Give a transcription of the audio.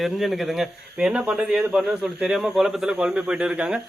எரிஞ்சுனுக்குதுங்க. இப்ப என்ன பண்றது ஏது பண்றதுன்னு சொல்லிட்டு தெரியாம குழப்பத்துல குழம்பி போயிட்டு இருக்காங்க.